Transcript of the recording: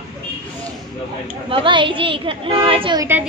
বাবা, এই যে এখানে আছে ওইটা।